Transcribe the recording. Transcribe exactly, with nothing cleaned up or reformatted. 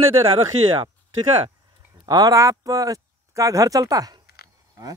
नहीं दे रहा है, रखिए आप, ठीक है। और आप का घर चलता है?